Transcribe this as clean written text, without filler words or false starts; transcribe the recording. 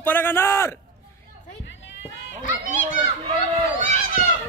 Para ganar.